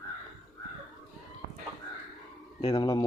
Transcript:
നമ്മളെ.